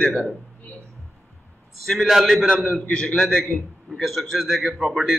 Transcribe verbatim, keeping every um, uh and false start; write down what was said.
देखा था। सिमिलरली फिर हमने उनकी शक्लें देखी, उनके स्ट्रक्चर्स देखे, प्रॉपर्टीज।